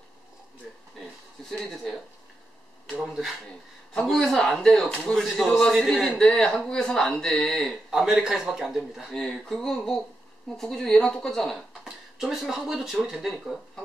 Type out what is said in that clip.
네. 네. 지금 3D 돼요? 여러분들 네. 한국에서는 안 돼요. 구글 구글 지도 지도가 3D는 3D인데 한국에서는 안 돼. 아메리카에서밖에 안 됩니다. 예, 그건 뭐 구글 지도 얘랑 똑같잖아요. 좀 있으면 한국에도 지원이 된다니까요.